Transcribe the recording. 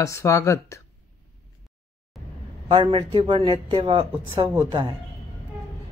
स्वागत और मृत्यु पर नृत्य व उत्सव होता है।